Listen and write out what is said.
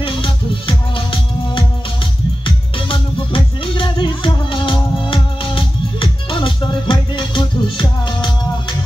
Ano sare phaide khudusa.